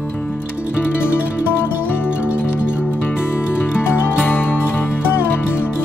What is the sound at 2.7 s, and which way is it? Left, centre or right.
Music, left.